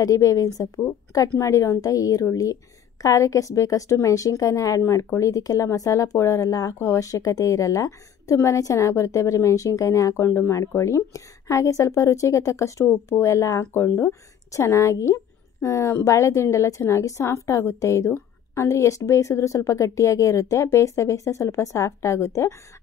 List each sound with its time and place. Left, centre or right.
0.0 s a woman's voice: left